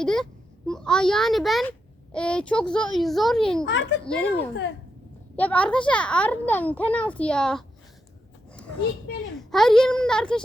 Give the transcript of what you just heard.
Yani ben çok zor zor Artık yenemiyorum. penaltı. Ya arkadaşlar, harbiden penaltı ya. İlk benim. Her yerimde arkadaşlar.